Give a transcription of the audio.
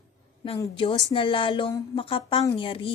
ng Diyos na lalong makapangyarihan.